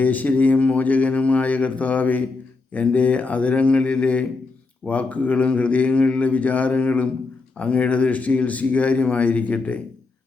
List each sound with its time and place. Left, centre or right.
0.0 s speech: left